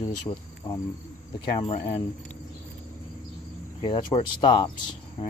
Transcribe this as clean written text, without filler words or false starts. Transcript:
Do this with the camera, and okay, that's where it stops. All